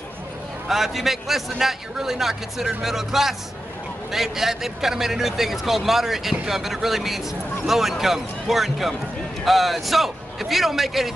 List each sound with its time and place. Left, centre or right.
0.7 s a man's voice: centre